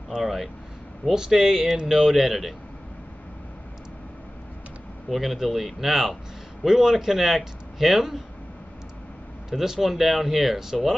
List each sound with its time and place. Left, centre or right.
0.1 s speech: centre
5.1 s speech: centre
9.5 s speech: centre